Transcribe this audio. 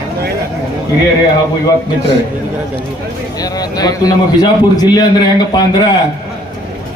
ಹಿರಿಯರೇ ಹಾಗೂ ಯುವಕ ಮಿತ್ರರೇ, ಇವತ್ತು ನಮ್ಮ ಬಿಜಾಪುರ ಜಿಲ್ಲೆ ಅಂದ್ರೆ ಹೆಂಗಪ್ಪ ಅಂದ್ರೆ.